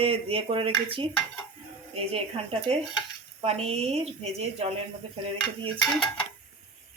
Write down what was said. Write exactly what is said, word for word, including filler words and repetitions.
দিয়ে করে রেখেছি। এই যে এখানটাতে পনির ভেজে জলের মধ্যে ফেলে রেখে দিয়েছি।